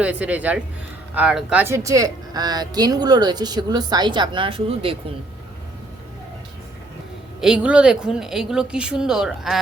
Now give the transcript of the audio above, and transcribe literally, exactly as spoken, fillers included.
রয়েছে রেজাল্ট। আর গাছের যে কেনগুলো রয়েছে সেগুলো সাইজ আপনারা শুধু দেখুন। এইগুলো দেখুন, এইগুলো কি সুন্দর।